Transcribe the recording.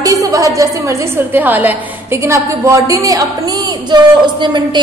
से बाहर जैसी मर्जी सूरत हाल है, लेकिन आपकी बॉडी ने अपनी जो उसने मेंटेन।